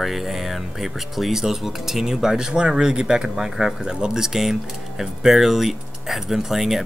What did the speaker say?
And Papers, Please. Those will continue, but I just want to really get back into Minecraft because I love this game. I've barely have been playing it.